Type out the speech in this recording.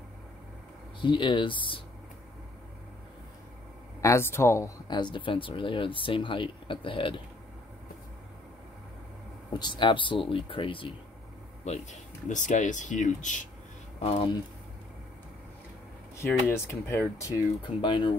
He is as tall as Defensor. They are the same height at the head, which is absolutely crazy. Like, this guy is huge. Here he is compared to Combiner